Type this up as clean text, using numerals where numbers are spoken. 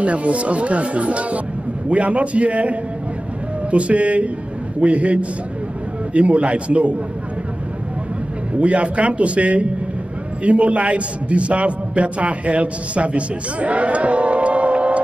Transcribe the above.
Levels of government. We are not here to say we hate Imolites, no. We have come to say Imolites deserve better health services.